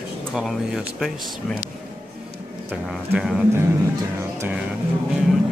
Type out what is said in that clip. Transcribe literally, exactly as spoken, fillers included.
Call me a spaceman. Down, down, down, down, down.